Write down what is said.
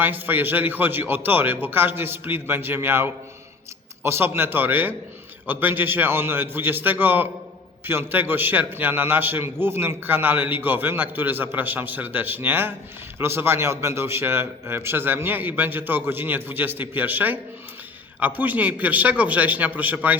Państwa, jeżeli chodzi o tory, bo każdy split będzie miał osobne tory, odbędzie się on 25 sierpnia na naszym głównym kanale ligowym, na który zapraszam serdecznie. Losowania odbędą się przeze mnie i będzie to o godzinie 21. A później 1 września, proszę Państwa,